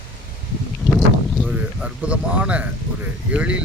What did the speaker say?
ஒரு அற்புதமான ஒரு எழில்.